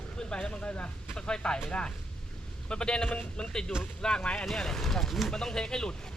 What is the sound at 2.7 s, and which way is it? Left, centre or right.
Speech, left.